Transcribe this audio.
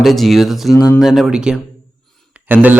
ജീവിതത്തിൽ നിന്ന് തന്നെ പഠിക്കാം. എന്തെല്ലാം.